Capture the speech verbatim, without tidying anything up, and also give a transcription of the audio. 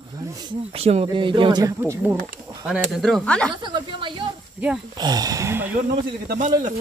Ay, yo me pido ya, burro. Ana, te entró. Ana. No se golpeó mayor. Ya. Mayor, no me sigue que está malo.